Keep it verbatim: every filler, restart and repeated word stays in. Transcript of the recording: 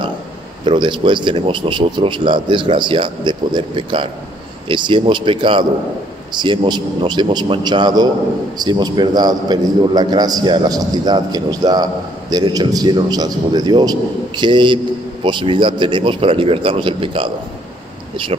Pero después tenemos nosotros la desgracia de poder pecar. Y si hemos pecado, si hemos, nos hemos manchado, si hemos perdido, perdido la gracia, la santidad que nos da derecho al cielo, nos hace hijos de Dios, ¿qué posibilidad tenemos para libertarnos del pecado? Es una